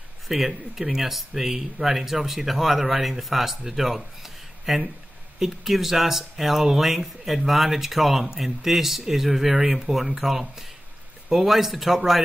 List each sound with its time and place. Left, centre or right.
0.3 s speech: centre